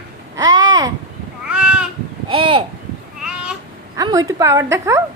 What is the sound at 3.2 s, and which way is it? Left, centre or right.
Babbling, centre.